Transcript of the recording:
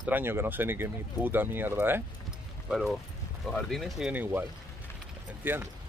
Extraño que no sé ni qué mi puta mierda es, pero los jardines siguen igual, ¿entiendes?